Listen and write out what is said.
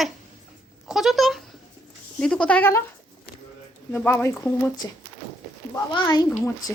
খোঁজো তো দিদু কোথায় গেল? বাবাই ঘুমোচ্ছে, বাবাই ঘুমোচ্ছে।